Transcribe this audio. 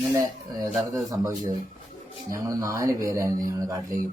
ഇന്നലെ യഥാർത്ഥത്തിൽ സംഭവിച്ചത്, ഞങ്ങൾ 4 പേരായിരുന്നു ഞങ്ങൾ കാട്ടിലേക്ക്.